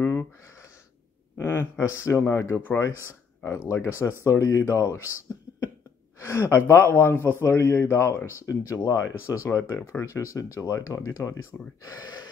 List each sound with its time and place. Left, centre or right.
1.4 s speech: left
6.1 s a man's voice: left
8.5 s speech: left
11.8 s speech: left